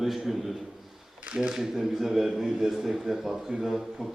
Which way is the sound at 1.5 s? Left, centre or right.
Centre.